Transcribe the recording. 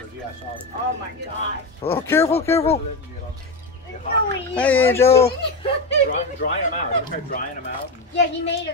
Oh my God. Oh, careful, careful. Hey, Angel. Dry them out. You try drying them out. Yeah, he made a